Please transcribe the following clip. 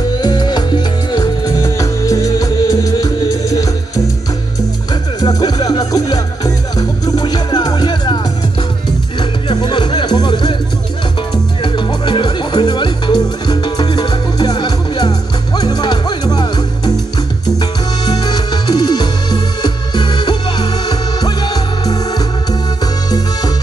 Esta es la cumbia, con Grupo Hiedra. Y el viejo Marqués, y el joven Evaristo. Dice la cumbia, hoy nomás, hoy nomás. ¡Pumba! ¡Oye!